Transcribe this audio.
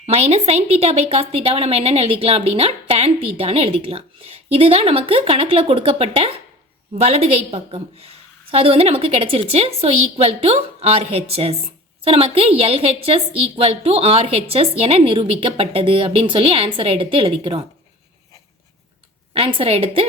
Minus sine theta by cos தீட்டாவை நம்ம என்னென்னு எழுதிக்கலாம் அப்படின்னா டேன் தீட்டான்னு எழுதிக்கலாம். இதுதான் நமக்கு கணக்கில் கொடுக்கப்பட்ட வலது கை பக்கம். ஸோ அது வந்து நமக்கு கிடைச்சிருச்சு. So equal to RHS. So நமக்கு LHS equal to RHS என நிரூபிக்கப்பட்டது அப்படின்னு சொல்லி ஆன்சரை எடுத்து எழுதிக்கிறோம். ஆன்சரை எடுத்து.